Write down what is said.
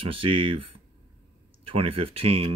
Christmas Eve 2015.